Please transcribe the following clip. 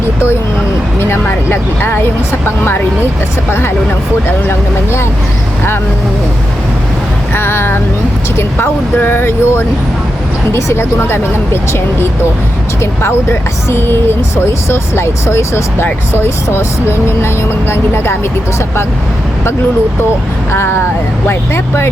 Dito yung yung sa pang-marinate at sa panghalo ng food, ano lang naman yan. Chicken powder, yun. Hindi sila gumagamit ng vetsin dito. Chicken powder, asin, soy sauce, light soy sauce, dark soy sauce. Yun lang yung mga ginagamit dito sa pagluluto. White pepper.